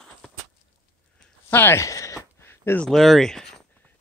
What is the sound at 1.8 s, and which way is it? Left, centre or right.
Speech, left.